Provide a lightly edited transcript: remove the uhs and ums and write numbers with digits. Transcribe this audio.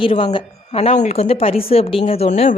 ஆனால் அவங்களுக்கு வந்து பரிசு அப்படிங்கிறது ஒன்று.